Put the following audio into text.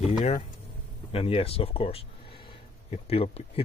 Here, and yes, of course, it